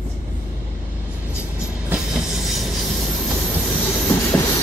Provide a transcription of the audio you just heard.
(no speech)